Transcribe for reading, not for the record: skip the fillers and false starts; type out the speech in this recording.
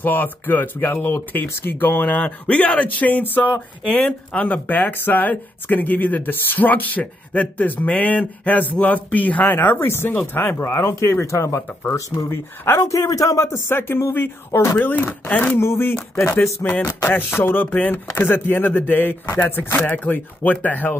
Cloth goods. We got a little tape ski going on. We got a chainsaw, and on the back side, it's going to give you the destruction that this man has left behind every single time, bro. I don't care if you're talking about the first movie. I don't care if you're talking about the second movie, or really any movie that this man has showed up in, because at the end of the day, that's exactly what the hell